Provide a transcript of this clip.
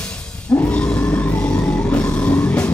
(no speech)